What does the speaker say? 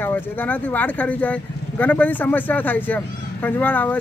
આવે છે, તેનાથી વાળ ખરી જાય, ઘણી બધી સમસ્યા થાય છે, એમ ખંજવાળ આવે.